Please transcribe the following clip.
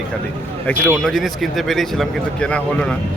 খালি। অ্যাকচুয়ালি অন্য জিনিস কিনতে বেরিয়েছিলাম, কিন্তু কেনা হলো না।